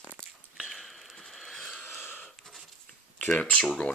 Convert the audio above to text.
Okay, so we're going